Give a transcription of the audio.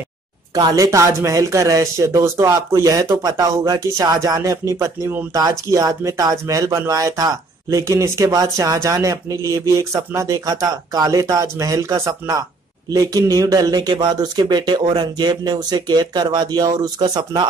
काले ताजमहल का रहस्य। दोस्तों, आपको यह तो पता होगा कि शाहजहां ने अपनी पत्नी मुमताज की याद में ताजमहल बनवाया था, लेकिन इसके बाद शाहजहां ने अपने लिए भी एक सपना देखा था, काले ताजमहल का सपना। लेकिन नींव डलने के बाद उसके बेटे औरंगजेब ने उसे कैद करवा दिया और उसका सपना।